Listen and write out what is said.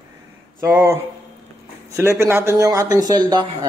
So, silipin natin yung ating selda.